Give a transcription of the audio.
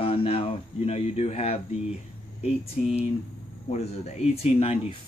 Now, you know, you do have the 18, what is it, the 1894.